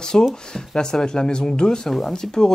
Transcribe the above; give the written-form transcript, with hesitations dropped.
Verseau. Là, ça va être la maison 2, c'est un petit peu